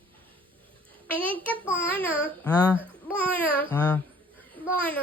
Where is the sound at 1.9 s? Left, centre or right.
Centre.